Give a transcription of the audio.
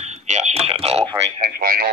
He actually set that off. Thanks by.